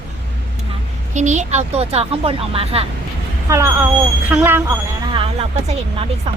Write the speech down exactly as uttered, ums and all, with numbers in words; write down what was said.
นะคะทีนี้เอาตัวจอข้างบนออกมาค่ะ พอเราเอาข้างล่างออกแล้วนะคะ เราก็จะเห็นน็อตอีกสอง